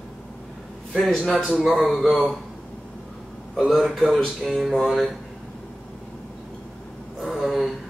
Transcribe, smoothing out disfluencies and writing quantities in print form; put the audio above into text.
Finished not too long ago. I love the color scheme on it.